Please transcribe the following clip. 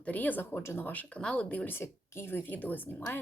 Я заходжу на ваші канали, дивлюся, які ви відео знімаєте.